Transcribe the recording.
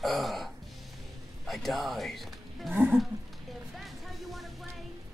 Ugh. I died. If that's how you want to play,